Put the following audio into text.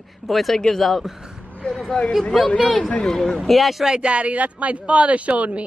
Boy, so he gives up. You pooping. Yeah, that's right, Daddy. That's my father showed me.